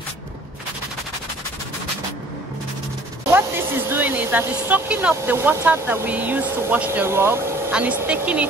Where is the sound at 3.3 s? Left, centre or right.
Centre.